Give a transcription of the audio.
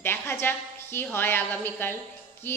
দেখা যাক কি হয় আগামীকাল, কি।